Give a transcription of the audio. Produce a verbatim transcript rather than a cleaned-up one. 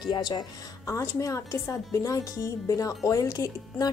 किया जाए। आज मैं आपके साथ बिना घी बिना ऑयल के इतना